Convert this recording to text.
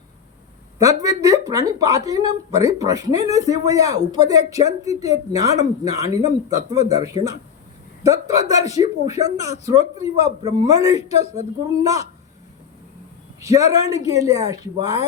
तद्विधी प्रणिपातेन परिप्रश्नेन सेवया उपदेक्षन्ति ते ज्ञानम ज्ञानिनम तत्वदर्शिना. तत्वदर्शी पुरुषांना, श्रोत्री व ब्रह्मनिष्ठ सद्गुरूंना शरण गेल्याशिवाय.